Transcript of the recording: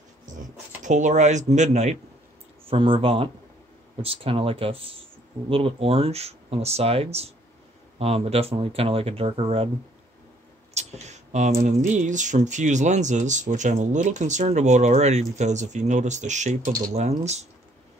Polarized Midnight from Revant, which is kind of like a little bit orange on the sides, but definitely kind of like a darker red. And then these from Fuse Lenses, which I'm a little concerned about already because if you notice the shape of the lens,